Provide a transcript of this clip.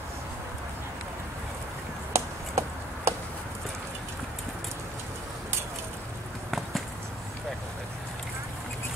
Back a little bit.